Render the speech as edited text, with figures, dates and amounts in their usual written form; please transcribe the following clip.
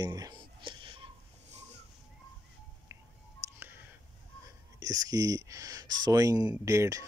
इसकी sowing date.